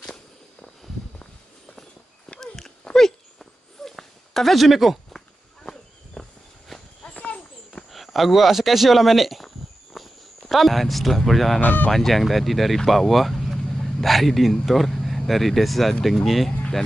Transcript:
Wih. Kafe Jumiko. Aku asik lah meni. Dan setelah perjalanan panjang tadi dari bawah, dari Dintor, dari desa Denge dan